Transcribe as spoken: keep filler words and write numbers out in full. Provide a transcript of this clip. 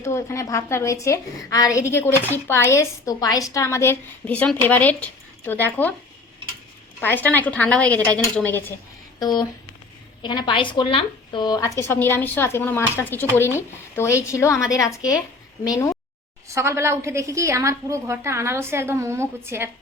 তো এখানে ভাতটা রয়েছে, আর এদিকে করেছি পায়েস। তো পায়েসটা আমাদের ভীষণ ফেভারেট। তো দেখো পায়েসটা না একটু ঠান্ডা হয়ে গেছে, তাই জন্য জমে গেছে। তো এখানে পায়েস করলাম। তো আজকে সব নিরামিষ, আজকে কোনো মাছ টাছ কিছু করিনি। তো এই ছিল আমাদের আজকে মেনু। সকালবেলা উঠে দেখি কি আমার পুরো ঘরটা আনারসে একদম মোমো করছে।